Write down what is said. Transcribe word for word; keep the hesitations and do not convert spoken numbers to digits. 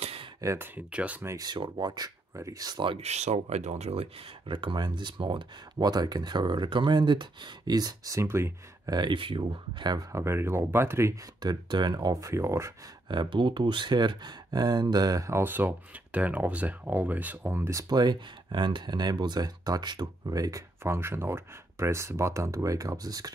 And it just makes your watch very sluggish, so I don't really recommend this mode. What I can however recommend it is simply uh, if you have a very low battery, to turn off your uh, Bluetooth here, and uh, also turn off the always on display and enable the touch to wake function, or press the button to wake up the screen.